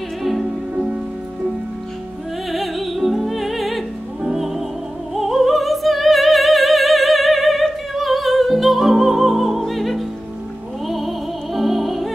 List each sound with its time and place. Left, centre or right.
0.2 s music: centre
0.7 s music: centre
2.5 s music: centre
5.1 s opera: centre
10.9 s music: centre